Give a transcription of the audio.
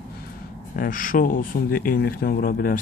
Yəni, show olsun deyə eyni nöqtəni vura bilərsiniz.